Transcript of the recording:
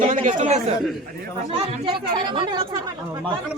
ఇష్టం లేదు సార్.